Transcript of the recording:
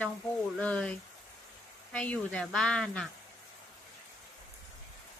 ต้องพูดเลย ให้อยู่แต่บ้านน่ะ